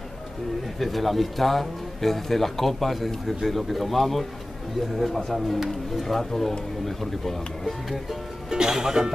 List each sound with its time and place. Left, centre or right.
0.7 s speech: centre
8.5 s speech: right